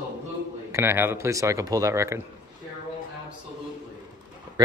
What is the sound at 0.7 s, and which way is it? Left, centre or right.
Speech, centre.